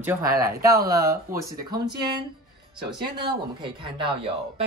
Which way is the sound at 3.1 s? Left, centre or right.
Centre.